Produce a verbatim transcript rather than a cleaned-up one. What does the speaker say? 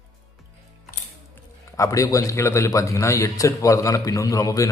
அப்படியே கொஞ்சம் கீழே தள்ளி பார்த்தீங்கன்னா ஹெட்செட் போகிறதுக்கான பின் வந்து ரொம்பவே.